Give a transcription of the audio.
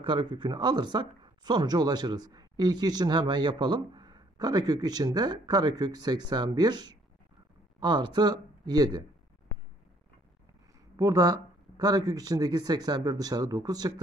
Karekökünü alırsak sonuca ulaşırız. İlki için hemen yapalım. Karekök içinde karekök 81 artı 7. Burada karekök içindeki 81 dışarı 9 çıktı.